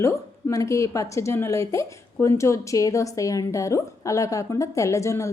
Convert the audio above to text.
మనకి పచ్చజొన్నలు అయితే కొంచెం చేదు వస్తాయి అంటారు. అలా కాకుండా తెల్ల జొన్నలు.